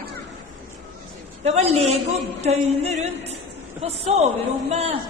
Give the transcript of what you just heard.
Det var Lego døgnet rundt. På soverommet.